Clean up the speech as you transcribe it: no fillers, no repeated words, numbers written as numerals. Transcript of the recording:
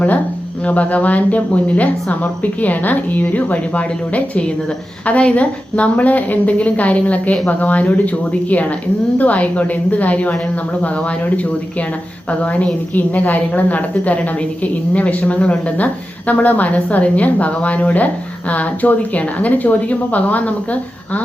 നമ്മൾ ഭഗവാന്റെ മുന്നിൽ സമർപ്പിക്കുകയാണ് ഈ ഒരു വഴിപാടിലൂടെ ചെയ്യുന്നത്. അതായത് നമ്മൾ എന്തെങ്കിലും കാര്യങ്ങളൊക്കെ ഭഗവാനോട് ചോദിക്കുകയാണ്, എന്തും ആയിക്കോട്ടെ, എന്ത് കാര്യമാണെങ്കിലും നമ്മൾ ഭഗവാനോട് ചോദിക്കുകയാണ്. ഭഗവാനെ എനിക്ക് ഇന്ന കാര്യങ്ങൾ നടത്തി തരണം, എനിക്ക് ഇന്ന വിഷമങ്ങളുണ്ടെന്ന് നമ്മൾ മനസ്സറിഞ്ഞ് ഭഗവാനോട് ചോദിക്കുകയാണ്. അങ്ങനെ ചോദിക്കുമ്പോൾ ഭഗവാൻ നമുക്ക് ആ